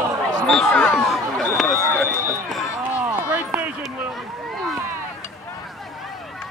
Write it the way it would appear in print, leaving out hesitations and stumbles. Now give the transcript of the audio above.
Great vision, Lily.